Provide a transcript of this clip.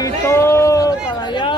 Para allá.